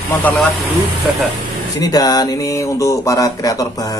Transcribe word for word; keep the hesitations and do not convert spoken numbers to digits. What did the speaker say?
Motor lewat dulu sini. Dan ini untuk para kreator baru.